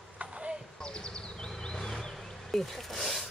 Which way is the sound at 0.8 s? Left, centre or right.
Left.